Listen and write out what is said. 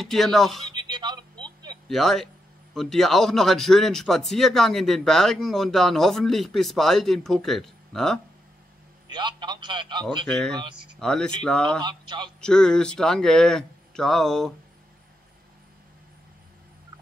Dir noch, ja, und dir auch noch einen schönen Spaziergang in den Bergen und dann hoffentlich bis bald in Phuket. Ne? Ja, danke, danke. Okay, vielmals. Alles klar. Ciao. Tschüss, danke. Ciao.